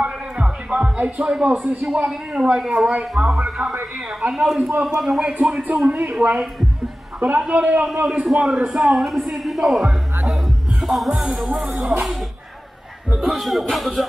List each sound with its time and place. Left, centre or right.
0.0 s music: centre
0.9 s speech: right
1.2 s a man's voice: centre
4.8 s speech: centre
5.2 s a man's voice: right; by 9.8 s centre
9.8 s music: centre
11.9 s speech: centre
13.1 s speech: centre